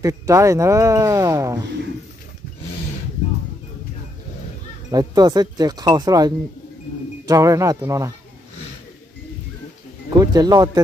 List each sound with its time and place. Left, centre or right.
0.0 s speech: centre
4.9 s speech: centre
10.1 s speech: centre